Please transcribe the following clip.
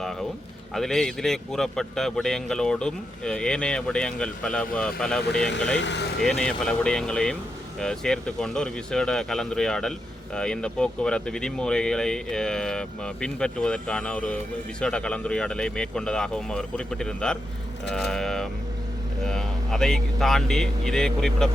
ஆகவும் அதிலே இதிலே கூறப்பட்ட விடயங்களோடும் ஏனைய விடயங்கள் பல பல விடயங்களை ஏனைய பல விடயங்களையும் சேர்த்து கொண்டு ஒரு விசேட கலந்துரையாடல் இந்த போக்குவரத்து விதிமுறைகளை பின்பற்றுவதற்கான ஒரு விசேட கலந்துரையாடலை மேற்கொண்டதாகவும் அவர் குறிப்பிட்டிருந்தார். அதை தாண்டி இதே குறிப்பிட.